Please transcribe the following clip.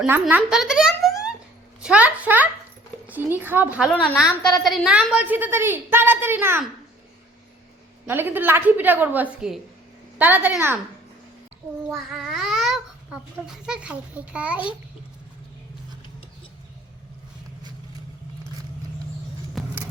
নাম নাম তাড়াতাড়ি, নাম তাড়াতাড়ি। সর সর, চিনি খাওয়া ভালো না। নাম তাড়াতাড়ি, নাম বলছি, তাড়াতাড়ি তাড়াতাড়ি নাম, নাহলে কিন্তু লাঠি পিটা করবো আজকে। তাড়াতাড়ি নাম। ওয়াও, পাপড় ভাজা খাই খাই খাই।